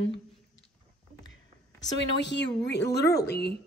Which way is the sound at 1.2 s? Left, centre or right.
Left.